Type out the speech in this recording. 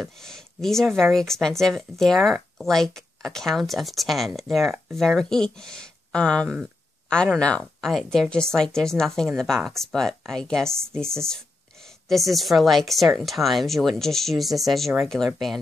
These are very expensive. They're like a count of 10. They're very, I don't know. They're just like, there's nothing in the box, but I guess this is for like certain times. You wouldn't just use this as your regular band.